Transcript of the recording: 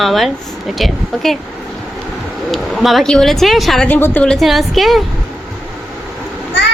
আমার এটা ওকে। বাবা কি বলেছে? সারাদিন পড়তে বলেছেন আজকে।